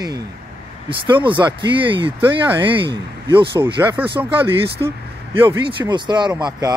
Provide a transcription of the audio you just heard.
Estamos aqui em Itanhaém e eu sou Jefferson Calixto e eu vim te mostrar uma casa.